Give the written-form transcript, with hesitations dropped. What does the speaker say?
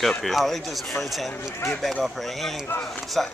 Up here? Oh, it's just the first time to get back up here. Ain't.